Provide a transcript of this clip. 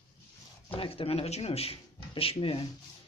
هكذا، ما نعجنوش باش ما.